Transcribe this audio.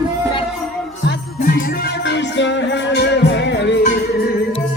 Krishna Krishna, Hare Hare.